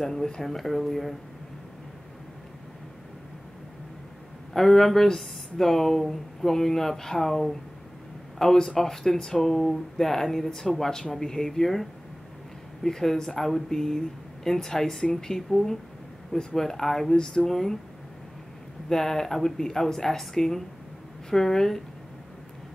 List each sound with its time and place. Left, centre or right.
0.0 s speech: centre
4.6 s speech: centre
18.9 s speech: centre